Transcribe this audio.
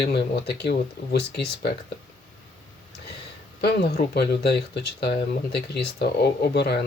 Отримуємо отакий от вузький спектр. Певна група людей, хто читає Монте-Крісто, обирає.